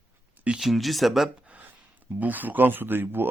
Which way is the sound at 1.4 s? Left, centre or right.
Right.